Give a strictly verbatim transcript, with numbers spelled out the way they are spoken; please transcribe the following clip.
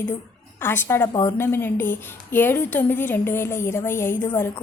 ఆషాఢ పౌర్ణమి నుండి ఏడు తొమ్మిది రెండు వేల ఇరవై ఐదు వరకు.